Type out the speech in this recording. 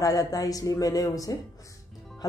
आ जाता है, इसलिए मैंने उसे।